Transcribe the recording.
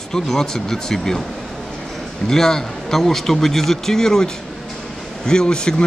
120 дБ. Для того, чтобы дезактивировать велосигнализацию,